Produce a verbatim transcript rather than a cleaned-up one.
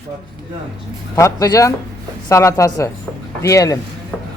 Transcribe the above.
Patlıcan salatası diyelim.